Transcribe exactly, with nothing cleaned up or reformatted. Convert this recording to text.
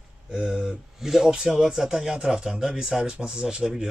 Ee, bir de opsiyon olarak zaten yan taraftan da bir servis masası açılabiliyor.